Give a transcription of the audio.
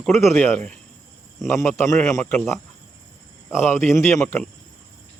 கொடுக்குறது யார்? நம்ம தமிழக மக்கள் தான், அதாவது இந்திய மக்கள்.